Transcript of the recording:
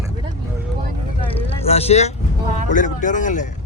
റാഷിയെ, പുള്ളിയെ കുട്ടിയിറങ്ങല്ലേ?